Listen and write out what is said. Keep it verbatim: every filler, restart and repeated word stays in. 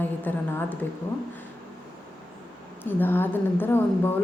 ಈ ಥರ ನಾದಬೇಕು. ಇದಾದ ನಂತರ ಒಂದು ಬೌಲ್.